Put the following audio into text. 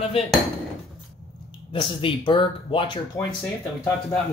Of it. This is the Berg Watcher Point Safe that we talked about in